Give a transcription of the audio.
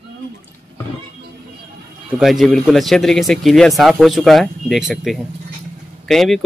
तो गाइस ये बिल्कुल अच्छे तरीके से क्लियर साफ हो चुका है, देख सकते हैं कहीं भी।